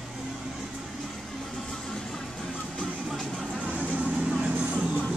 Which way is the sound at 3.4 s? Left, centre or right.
Right.